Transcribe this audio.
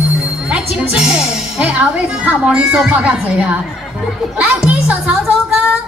来，真真的，哎，后尾是拍魔力手拍较济啊。来，第一首潮州歌。